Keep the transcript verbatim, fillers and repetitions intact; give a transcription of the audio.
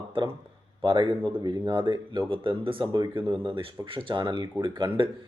മാത്രം പറയുന്നത് വിഴുങ്ങാതെ ലോകത്ത് എന്ത് സംഭവിക്കുന്നു എന്ന് നിഷ്പക്ഷ ചാനലിൽ കൂടി കണ്ട്.